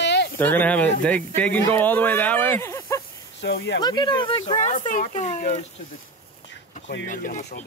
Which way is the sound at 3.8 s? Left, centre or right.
Centre.